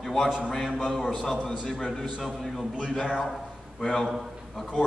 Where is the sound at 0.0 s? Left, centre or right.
Centre.